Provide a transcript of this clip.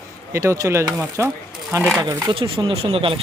এটাও চলে আসবে মাত্র 100 টাকা করে। প্রচুর সুন্দর সুন্দর কালেকশন।